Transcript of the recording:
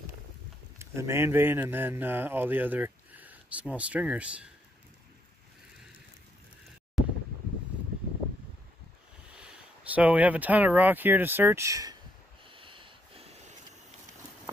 The main vein and then all the other small stringers. So we have a ton of rock here to search.